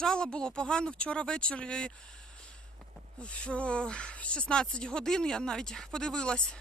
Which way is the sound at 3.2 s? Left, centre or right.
Left.